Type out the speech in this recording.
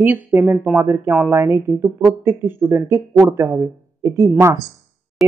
Fees payment তোমাদেরকে অনলাইনেই কিন্তু প্রত্যেকটি স্টুডেন্টকে করতে হবে, এটি মাস্ট।